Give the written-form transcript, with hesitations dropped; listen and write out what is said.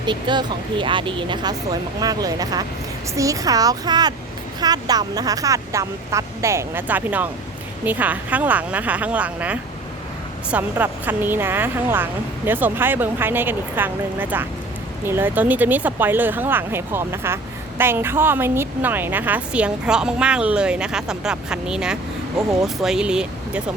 ติ๊กเกอร์ของ TRD นะคะ สวยมากๆเลยนะคะ สีขาวคาดดำนะคะ คาดดำตัดแดงนะจ๊ะพี่น้อง นี่ค่ะ ข้างหลังนะคะ ข้างหลังนะ สำหรับคันนี้นะข้างหลัง เดี๋ยวสมให้เบิงภายในกันอีกครั้งหนึ่งนะจ๊ะ นี่เลยตัวนี้จะมีสปอยเลอร์ข้างหลังให้พร้อมนะคะ แต่งท่อมานิดหน่อยนะคะ เสียงเพราะมากๆเลยนะคะสำหรับคันนี้นะ โอ้โห สวยอีหลีเดี๋ยวสม